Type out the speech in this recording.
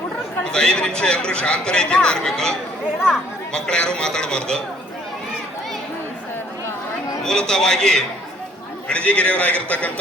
ಒಂದು 5 ನಿಮಿಷ ಎಲ್ಲರೂ ಶಾಂತ ರೀತಿಯಿಂದ ಇರಬೇಕು, ಮಕ್ಕಳು ಯಾರು ಮಾತಾಡಬಾರ್ದು. ಮೂಲತಃವಾಗಿ ಅಣಜಿಗೆರೆಯವರಾಗಿರ್ತಕ್ಕಂಥ.